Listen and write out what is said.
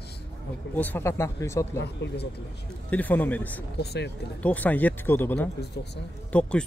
O'zi faqat naqd pulga sotiladi. Naqd pulga sotiladi. Telefon nomeringiz? 97. 97 kodi bilan. 990. 900.